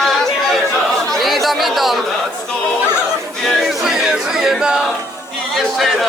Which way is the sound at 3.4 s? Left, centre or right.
Centre.